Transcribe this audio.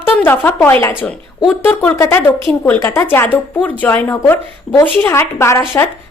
সপ্তম দফা 1 জুন উত্তর কলকাতা, দক্ষিণ কলকাতা, যাদবপুর, জয়নগর, বসিরহাট, বারাসাত,